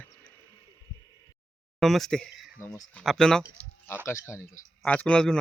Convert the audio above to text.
नमस्ते. नमस्कार. आपलं नाव? आकाश खानेकर. आज कोणाला घेऊन?